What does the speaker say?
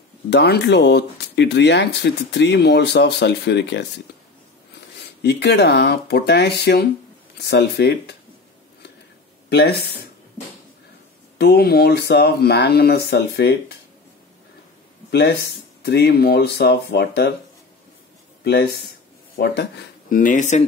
దాంట్లో it reacts with 3 moles of sulphuric acid. ఇక్కడ potassium sulphate plus 2 moles of manganese sulphate plus 3 moles of water plus water nascent.